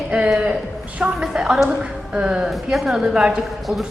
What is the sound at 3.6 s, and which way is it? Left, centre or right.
Speech, centre.